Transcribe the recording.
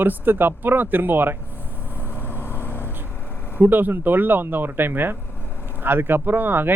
வருஷத்துக்கு அப்புறம் திரும்ப வரேன். 2012 வந்தேன் ஒரு டைமு. அதுக்கப்புறம்.